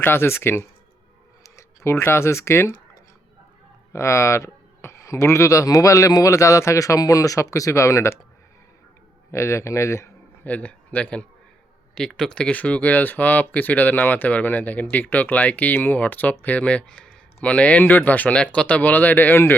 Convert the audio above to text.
Touch screen, full touch screen. আর Bluetooth, মোবাইলে যা যা থাকে সম্পূর্ণ সব কিছুই পাবেন এটা। এই দেখেন, এই যে দেখেন, টিকটক থেকে শুরু করে সব কিছু এটাতে নামাতে পারবেন। এই দেখেন, টিকটক, লাইকি, ইমু, হোয়াটসঅ্যাপ, ফেমে, মানে অ্যান্ড্রয়েড ভার্সন, এক কথা বলা যায় এটা অ্যান্ড্রয়েড।